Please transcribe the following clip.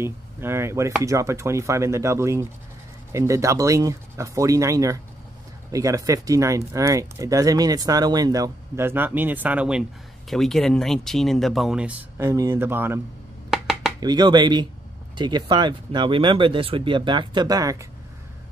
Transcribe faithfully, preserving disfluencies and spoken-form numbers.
All right, what if you drop a twenty-five in the doubling? In the doubling, a forty-niner. We got a fifty-nine. All right, it doesn't mean it's not a win, though. It does not mean it's not a win. Can we get a nineteen in the bonus? I mean, in the bottom. Here we go, baby. Ticket five. Now, remember, this would be a back-to-back.